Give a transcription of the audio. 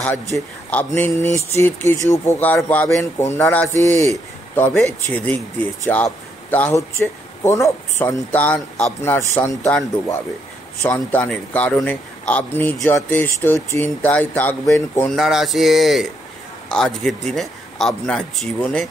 সাহায্যে আপনি নিশ্চিত কিছু উপকার পাবেন কন্যা রাশি। তবে যেদিক দিয়ে চাপ তা হচ্ছে কোনো সন্তান আপনার সন্তান ডোবাবে। সন্তানের কারণে আপনি যথেষ্ট চিন্তায় থাকবেন কন্যা রাশি। আজকের দিনে আপনার জীবনে।